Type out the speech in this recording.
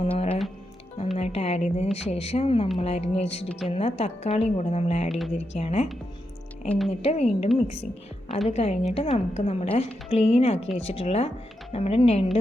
നന്നായിട്ട് ആഡ് ചെയ്തതിന് ശേഷം നമ്മൾ അരിഞ്ഞു വെച്ചിരിക്കുന്ന തക്കാളിയും കൂടെ നമ്മൾ ആഡ് ചെയ്തിരിക്കുകയാണ്. എന്നിട്ട് വീണ്ടും മിക്സിങ്. അത് കഴിഞ്ഞിട്ട് നമുക്ക് നമ്മുടെ ക്ലീനാക്കി വെച്ചിട്ടുള്ള നമ്മുടെ ഞണ്ട്.